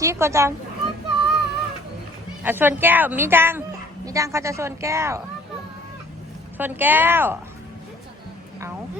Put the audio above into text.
ชี้โกจัง อ่ะชนแก้วมีจังมีจังเขาจะชนแก้ว ชนแก้ว เอา